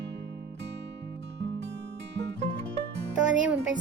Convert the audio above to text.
ตัวนี้มันเป็น